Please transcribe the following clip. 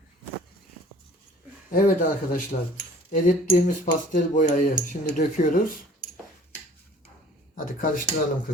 Evet arkadaşlar, erittiğimiz pastel boyayı şimdi döküyoruz. Hadi karıştıralım kızım.